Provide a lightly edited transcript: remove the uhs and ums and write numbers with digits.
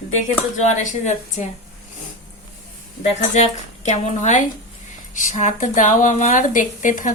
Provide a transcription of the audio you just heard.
দেখে তো জ্বর এসে যাচ্ছে। দেখা যাক কেমন হয়। সাথ দাও আমার, দেখতে থাক।